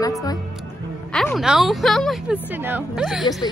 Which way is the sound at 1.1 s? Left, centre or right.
Centre.